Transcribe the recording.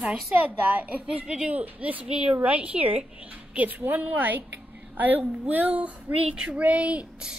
I said that if this video right here gets one like, I will recreate.